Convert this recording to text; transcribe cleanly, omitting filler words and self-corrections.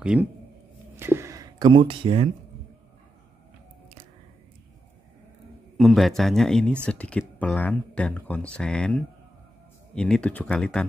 Kemudian membacanya ini sedikit pelan dan konsen. Ini 7 kali tanpa